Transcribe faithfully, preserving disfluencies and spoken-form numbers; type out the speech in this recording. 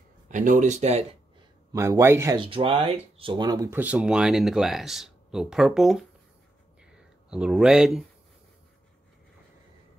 I noticed that my white has dried, so why don't we put some wine in the glass? A little purple, a little red.